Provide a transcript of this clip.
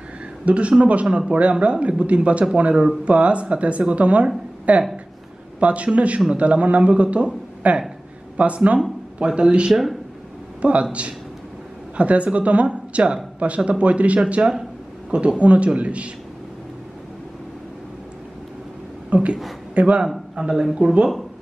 দুটো শূন্য বসানোর পরে আমরা লিখব 3 5 15-র 5, হাতে আছে কত আমার 1, 5 0 0, তাহলে আমার নামবে কত 1, 5 নং 45-এর 5, হাতে আছে কত আমার 4, 5 7 35 আর 4 কত 39। ওকে, এবার আন্ডারলাইন করব।